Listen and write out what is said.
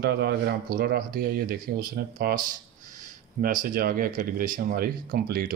1000 ग्राम पूरा रख दिया। ये देखिए उसने पास मैसेज आ गया, कैलिब्रेशन हमारी कंप्लीट।